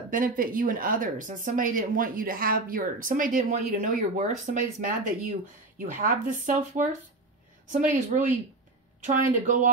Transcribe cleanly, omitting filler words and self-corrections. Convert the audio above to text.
Benefit you and others. And somebody didn't want you to have your, somebody didn't want you to know your worth. Somebody's mad that you have this self-worth. Somebody is really trying to go